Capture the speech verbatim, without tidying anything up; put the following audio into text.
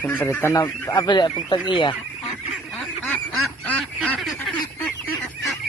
Siyempre, tanaw, apil, apil tag-iya.